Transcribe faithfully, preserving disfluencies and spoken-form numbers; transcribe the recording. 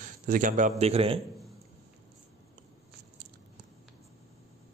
जैसे कि यहाँ पे आप देख रहे हैं।